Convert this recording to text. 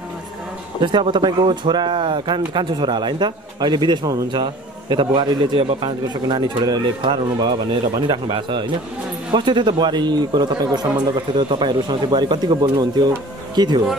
जस्तै अब तपाईँको छोरा कान्छो छोरा होला होइन त, अहिले विदेशमा हुनुहुन्छ, यता बुहारीले चाहिँ अब 5 वर्षको नानी छोडेर अहिले फरार हुनुभयो भनेर भनिराख्नु भएको छ होइन। कस्तो थियो त बुहारीको र तपाईँको सम्बन्ध कस्तो थियो? तपाईँहरूसँग चाहिँ बुहारी कतिको बोल्नुहुन्थ्यो, के थियो?